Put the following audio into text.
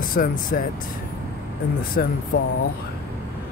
Sunset and the sunfall.